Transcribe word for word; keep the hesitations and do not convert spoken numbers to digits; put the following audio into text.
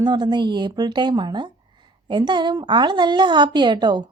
എന്ന് പറയുന്നത് ഈ ഏപ്രിൽ ടൈമാണ്. എന്തായാലും ആൾ നല്ല ഹാപ്പി കേട്ടോ.